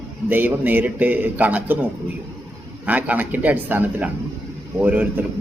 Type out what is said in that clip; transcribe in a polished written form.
ദൈവം നേരിട്ട് കണക്ക് നോക്കുകയും ആ കണക്കിന്റെ അടിസ്ഥാനത്തിലാണ് ഓരോരുത്തർക്കും.